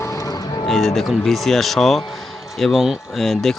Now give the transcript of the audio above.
এই যে দেখুন ভিসিআর সহ এবং দেখুন।